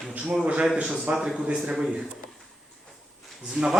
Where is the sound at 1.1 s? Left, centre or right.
Centre.